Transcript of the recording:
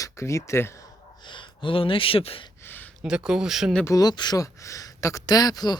Квіти. Головне, щоб такого, що не було б, що так тепло.